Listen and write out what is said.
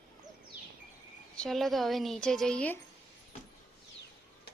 ચલો તો હવે નીચે જઈએ.